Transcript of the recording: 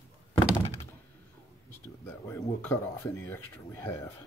Let's do it that way. We'll cut off any extra we have.